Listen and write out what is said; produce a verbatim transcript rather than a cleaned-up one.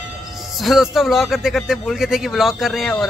So, दोस्तों vlog करते करते भूल गए थे कि व्लॉग कर रहे हैं और।